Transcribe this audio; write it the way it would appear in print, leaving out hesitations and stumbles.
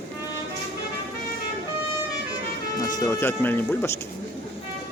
Бачите, летять мильні бульбашки.